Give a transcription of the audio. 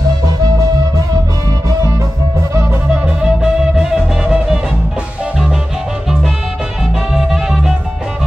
(no speech)